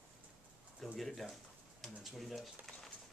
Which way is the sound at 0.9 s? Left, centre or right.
Centre.